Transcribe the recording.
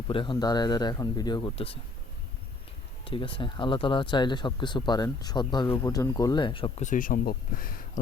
উপরে এখন দাঁড়ায় দাঁড়ায় এখন ভিডিও করতেছি। ঠিক আছে, আল্লাহ তাআলা চাইলে সব কিছু পারেন, সৎভাবে উপার্জন করলে সব কিছুই সম্ভব।